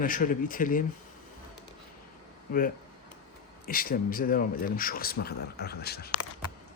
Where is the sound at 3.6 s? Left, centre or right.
Left.